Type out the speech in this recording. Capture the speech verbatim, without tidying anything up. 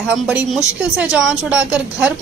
हम बड़ी मुश्किल से जान छुड़ाकर घर।